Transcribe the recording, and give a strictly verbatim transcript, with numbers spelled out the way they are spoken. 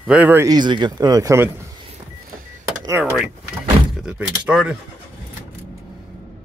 Very, very easy to get, uh, come in. All right, let's get this baby started.